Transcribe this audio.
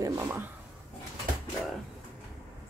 Mamma. Där.